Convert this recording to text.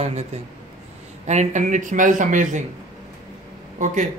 Anything. And it smells amazing. Okay.